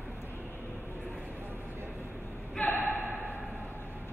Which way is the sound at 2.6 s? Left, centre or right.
Left.